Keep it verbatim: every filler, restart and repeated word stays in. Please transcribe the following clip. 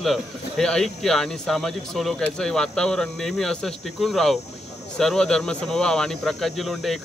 हे ऐक्य आणि सामाजिक सलोख्याचं हे वातावरण नेहमी असंच टिकून राहो. सर्व धर्म समभाव आणि प्रकाशजी लोंढे.